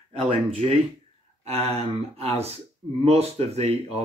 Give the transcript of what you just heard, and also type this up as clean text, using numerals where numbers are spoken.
LMG, as most of the, or